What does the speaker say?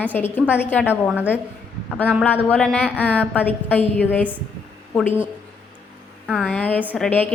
ഞാൻ ശരിക്കും പതുക്കെയാട്ടോ പോണത്. അപ്പോൾ നമ്മൾ അതുപോലെ തന്നെ അയ്യോ ഗൈസ്, കുടുങ്ങി. ഞാൻ ഗൈസ് റെഡിയാക്കി.